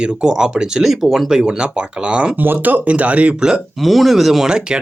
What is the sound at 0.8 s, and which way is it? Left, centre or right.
Speech, centre.